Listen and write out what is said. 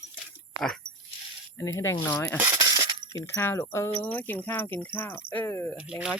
อ่ะ อันนี้ให้แดงน้อยอ่ะ กินข้าวลูกเออ กินข้าวกินข้าว เออ แดงน้อย